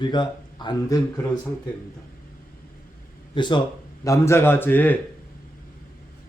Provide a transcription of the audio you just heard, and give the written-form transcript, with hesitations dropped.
안 된 그런 상태입니다. 그래서 남자 가지에.